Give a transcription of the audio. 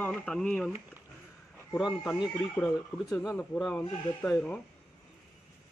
வந்து தண்ணியை வந்து புறா அந்த தண்ணியை குடிக்கக்கூடாது. குடிச்சதுன்னா அந்த புறா வந்து டெத் ஆயிரும்.